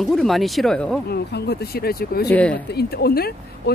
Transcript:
광고를 많이 실어요. 광고도 실어주고 요즘 예. 또 오늘.